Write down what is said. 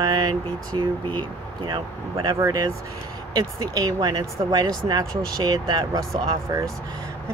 B2, B, you know, whatever it is. It's the A1. It's the whitest natural shade that Russell offers. I